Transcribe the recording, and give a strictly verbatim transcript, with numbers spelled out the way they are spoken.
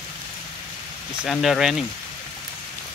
It's under raining.